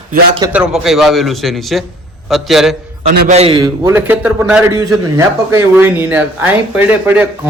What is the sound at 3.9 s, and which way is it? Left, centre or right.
A man's voice, centre.